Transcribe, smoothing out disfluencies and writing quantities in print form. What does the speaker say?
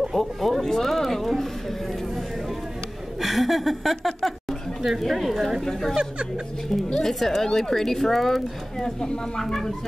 Oh, oh. Whoa. They're pretty though. It's an ugly pretty frog.